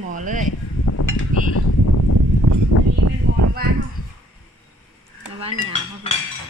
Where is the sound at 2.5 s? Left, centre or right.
Right.